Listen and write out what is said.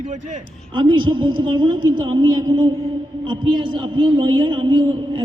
আমি এসব বলতে পারবো না, কিন্তু আমি এখনো, আপনিও লয়ার, আমিও।